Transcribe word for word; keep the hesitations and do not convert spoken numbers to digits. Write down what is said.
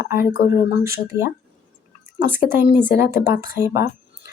আর গরুর মাংস দিয়া। আজকে তাই নিজের হাতে ভাত খাইবা।